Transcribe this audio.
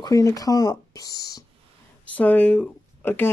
Queen of Cups. So again,